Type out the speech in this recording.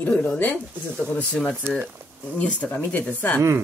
いろいろね、ずっとこの週末ニュースとか見ててさ、